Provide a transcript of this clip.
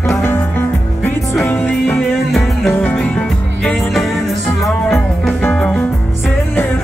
Between the end and the beginning is long gone. Sitting in.